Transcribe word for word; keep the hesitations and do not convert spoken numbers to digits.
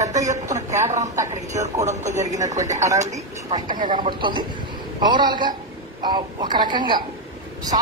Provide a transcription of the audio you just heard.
పెద్ద ఎత్తున కేడర్ అంతా అక్కడికి చేరుకోవడంతో జరిగినటువంటి హడావిడి స్పష్టంగా కనబడుతుంది. ఓవరాల్ గా ఒక రకంగా.